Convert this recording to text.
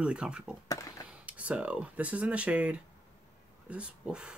Really comfortable. So this is in the shade, is this Wolf?